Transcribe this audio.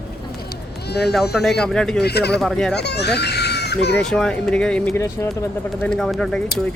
എന്തെങ്കിലും ഡൗട്ട് ഉണ്ടെങ്കിൽ കമൻറ്റായിട്ട് ചോദിക്കുക, നമ്മൾ പറഞ്ഞുതരാം. ഓക്കെ, ഇമിഗ്രേഷനുമായിട്ട് ബന്ധപ്പെട്ട എന്തെങ്കിലും കമൻറ്റ് ഉണ്ടെങ്കിൽ ചോദിക്കുക.